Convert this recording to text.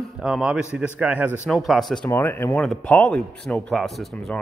Obviously, this guy has a snowplow system on it and one of the poly snowplow systems on